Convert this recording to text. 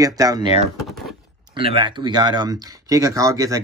Up down there. In the back, we got Jacob Carcass.